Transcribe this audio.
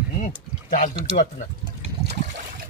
জাল তুলতে পারছি না।